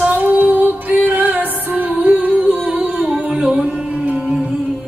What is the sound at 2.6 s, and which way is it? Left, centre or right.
Music, centre.